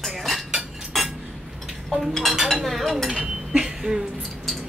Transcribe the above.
อมขอเอามา